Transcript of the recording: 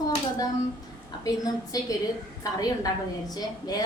സ്വാഗതം. അപ്പം ഇന്ന് ഉച്ചയ്ക്കൊരു കറി ഉണ്ടാക്കാൻ വിചാരിച്ചേ. വേറെ.